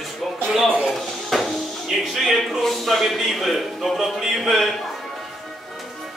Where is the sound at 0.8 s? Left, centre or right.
Centre.